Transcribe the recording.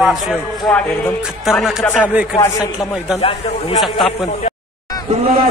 सोय एकदम खतरनाकच चालू आहे. इकडच्या साईडला मैदान बघू शकता आपण.